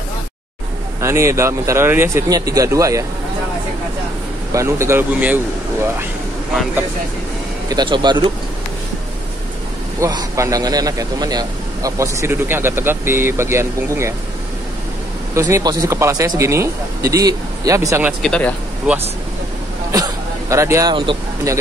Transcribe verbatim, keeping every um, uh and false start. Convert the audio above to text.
Nah ini dalam interior dia seatnya tiga dua ya. Bandung Tegal Bumiayu. Wah, mantap. Kita coba duduk. Wah, pandangannya enak ya, cuman ya posisi duduknya agak tegak di bagian punggung ya. Terus ini posisi kepala saya segini, jadi ya bisa ngeliat sekitar ya, luas. Karena dia untuk penjaga.